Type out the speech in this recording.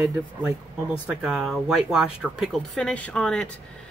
Like almost like a whitewashed or pickled finish on it.